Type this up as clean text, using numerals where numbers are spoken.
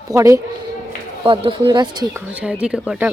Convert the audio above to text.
পরে পদ্ম ফুল গাছ ঠিক হয়ে যায়। এদিকে কটা।